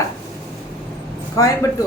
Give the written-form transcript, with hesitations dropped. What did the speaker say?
Coimbatore.